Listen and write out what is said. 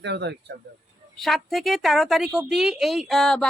13 তারিখ চাকদা। 7 থেকে 13 তারিখ অবধি এই।